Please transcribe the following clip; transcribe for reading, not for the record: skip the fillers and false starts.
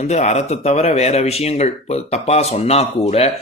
வந்து அறத்தை தவிர வேற விஷயங்கள் தப்பா சொன்னா கூட.